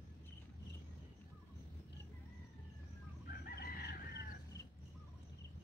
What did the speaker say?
(no speech)